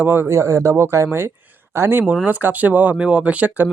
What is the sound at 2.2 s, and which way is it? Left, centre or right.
Speech, right.